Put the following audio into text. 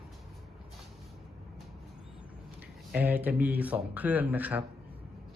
แอร์จะมี 2 เครื่องนะครับ